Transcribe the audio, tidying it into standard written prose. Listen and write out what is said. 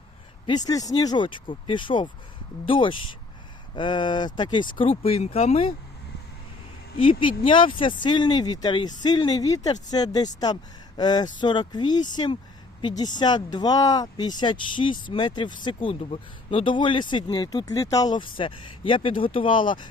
Після сніжочку пішов дощ такий з крупинками. І піднявся сильний вітер. І сильний вітер — це десь там 48, 52, 56 метрів в секунду. Ну, доволі сильний. Тут літало все. Я підготувала.